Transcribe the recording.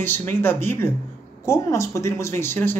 Conhecimento da Bíblia, como nós poderíamos vencer essa